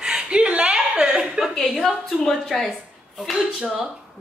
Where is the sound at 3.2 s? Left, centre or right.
Centre.